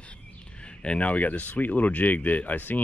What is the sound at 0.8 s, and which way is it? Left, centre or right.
Speech, left.